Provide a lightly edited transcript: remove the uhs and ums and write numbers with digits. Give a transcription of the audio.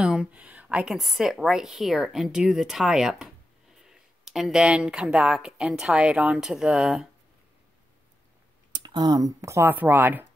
I can sit right here and do the tie up and then come back and tie it onto the cloth rod.